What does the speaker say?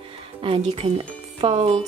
And you can fold.